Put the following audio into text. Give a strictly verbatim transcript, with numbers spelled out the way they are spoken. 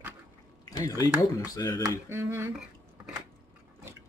I ain't know they even open on Saturday. Mm-hmm.